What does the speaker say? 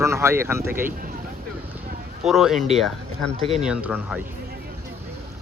হয় এখান থেকেই, পুরো ইন্ডিয়া এখান থেকেই নিয়ন্ত্রণ হয়।